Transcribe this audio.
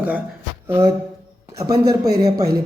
बघा, आपण जर पर्याय पाहिले.